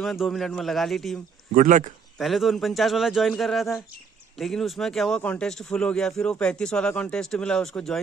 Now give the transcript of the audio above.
मैं 2 मिनट में लगा ली team. Good luck. पहले तो 49 वाला ज्वाइन कर रहा था, लेकिन उसमें क्या हुआ, कॉन्टेस्ट फुल हो गया। फिर वो 35 वाला कॉन्टेस्ट मिला, उसको ज्वाइन।